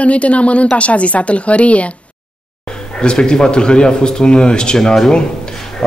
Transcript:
Plănuit în amănunt așa zisa tâlhărie. Respectiva tâlhărie a fost un scenariu.